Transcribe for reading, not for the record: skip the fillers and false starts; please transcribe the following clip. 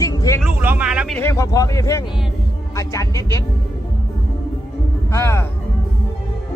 ยิ่งเพลงลูกร้องมาแล้วมีแต่เพลงเพอๆมีแต่เพลง อาจารย์เด็ดๆ เออ